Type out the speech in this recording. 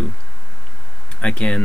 I can